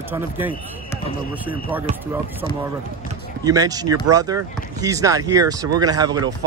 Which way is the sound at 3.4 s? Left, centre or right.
Centre.